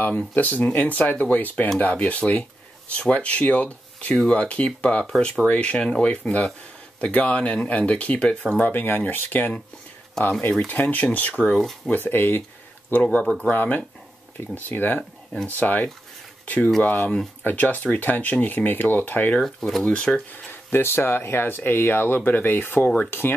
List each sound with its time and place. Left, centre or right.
0.1 s speech: centre
0.4 s speech: left
4.1 s speech: centre
8.5 s speech: left
10.2 s speech: centre
10.7 s speech: left
11.5 s speech: centre
11.9 s speech: left
13.0 s speech: centre
13.5 s speech: left
19.4 s speech: centre
19.8 s speech: centre
20.7 s speech: left